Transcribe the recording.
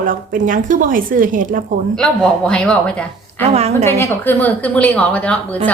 แล้วเป็นหยังคือบ่ให้ซื้อเหตุและผล เราบอกบ่ให้เว้าไหมจ๊ะ ระวัง มันเป็นหยังก็คือมือเลขออกมาจ้ะเนาะเบอร์